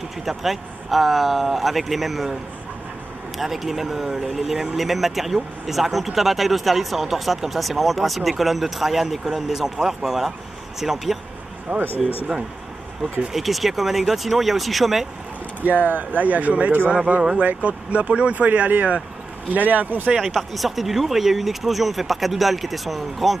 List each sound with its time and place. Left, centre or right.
0.2 s speech: centre
3.3 s speech: centre
11.7 s speech: right
13.3 s speech: centre
15.6 s speech: right
20.2 s speech: centre